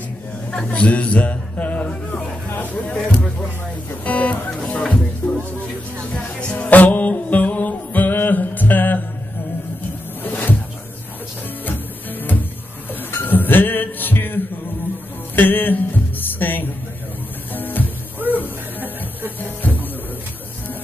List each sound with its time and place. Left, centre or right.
0.5 s a man's voice: left
5.2 s music: left
6.5 s music: left
10.2 s a sound: left
11.6 s music: left
19.4 s a sound: left